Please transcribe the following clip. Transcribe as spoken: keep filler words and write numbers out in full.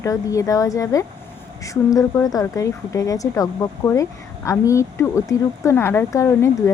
দিয়ে দেওয়া যাবে। সুন্দর করে তরকারি ফুটে গেছে টকবক করে। আমি একটু অতিরিক্ত নাড়ার কারণে দু।